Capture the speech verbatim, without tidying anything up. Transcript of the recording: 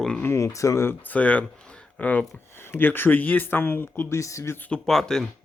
Ну, це, це е, якщо є там кудись відступати.